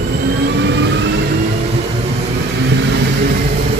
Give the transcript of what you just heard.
(no speech)